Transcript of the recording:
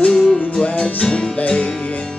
As we lay in